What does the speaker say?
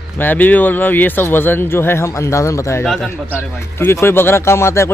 मैं अभी भी बोल रहा हूँ ये सब वजन जो है हम अंदाजन बताया जाता है, बता रहे भाई, क्योंकि कोई बकरा कम आता है, कोई।